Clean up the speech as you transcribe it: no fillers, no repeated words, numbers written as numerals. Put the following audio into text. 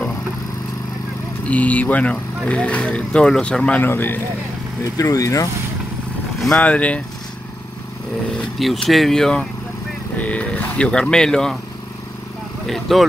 Y bueno, todos los hermanos de Trudy, ¿no? Mi madre, el tío Eusebio, el tío Carmelo, todos.